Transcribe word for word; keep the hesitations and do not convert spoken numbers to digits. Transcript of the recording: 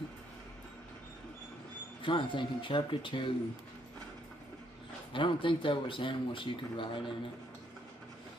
I'm trying to think, in chapter two, I don't think there was animals you could ride in it.